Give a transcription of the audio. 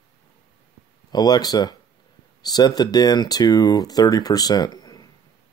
Alexa, set the din to 30%.